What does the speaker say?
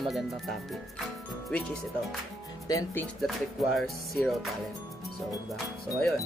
Magandang topic, which is ito, 10 things that requires zero talent. So, diba? So, ayun.